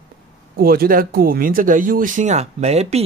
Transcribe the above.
我觉得股民这个忧心啊没必。